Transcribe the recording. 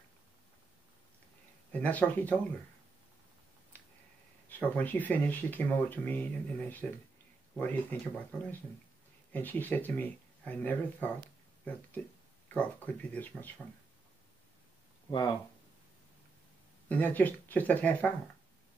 And that's all he told her. So when she finished, she came over to me and I said, what do you think about the lesson? And she said to me, I never thought that golf could be this much fun. Wow. And that's just that half hour.